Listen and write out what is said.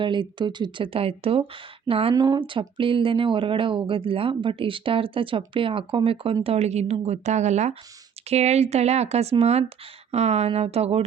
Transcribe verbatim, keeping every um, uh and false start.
ಇತ್ತು, ಚುಚ್ಚುತ್ತಾ ಇತ್ತು. ನಾನು ಚಪ್ಪಲಿ ಇಲ್ದೇ ಹೊರಗಡೆ ಹೋಗೋದಿಲ್ಲ, ಬಟ್ ಇಷ್ಟಾರ್ಥ ಚಪ್ಪಲಿ ಹಾಕ್ಕೊಬೇಕು ಅಂತ ಅವಳಿಗೆ ಇನ್ನೂ ಗೊತ್ತಾಗಲ್ಲ. ಕೇಳ್ತಾಳೆ ಅಕಸ್ಮಾತ್ ನಾವು ತಗೊ.